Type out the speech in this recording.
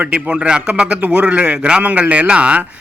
போன்ற அக்கம் பக்கத்து ஊரில் கிராமங்கள்ல எல்லாம்.